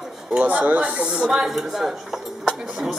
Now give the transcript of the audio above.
Лосось.